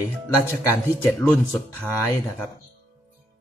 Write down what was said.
รัชกาลที่ 7 รุ่นสุดท้ายนะครับ